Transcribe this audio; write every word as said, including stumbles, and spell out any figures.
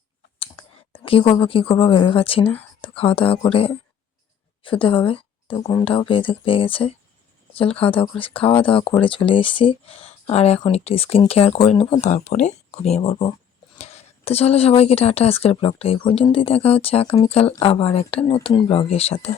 তো কী করবো কী করবো ভেবে পাচ্ছি না। তো খাওয়া দাওয়া করে শুতে হবে। তো ঘুমটাও পেয়ে পেয়ে গেছে। চলো খাওয়া দাওয়া করে খাওয়া দাওয়া করে চলে এসেছি। আর এখন একটু স্কিন কেয়ার করে নেবো, তারপরে ঘুমিয়ে পড়বো। তো চলো সবাইকে টাটা, আজকের ব্লগটা এই পর্যন্তই। দেখা হচ্ছে আগামীকাল আবার একটা নতুন ব্লগের সাথে।